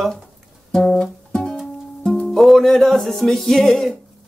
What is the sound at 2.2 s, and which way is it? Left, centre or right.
Music, centre.